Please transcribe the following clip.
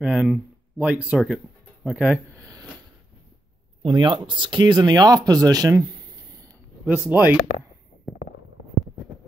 And light circuit, okay? When the key's in the off position, this light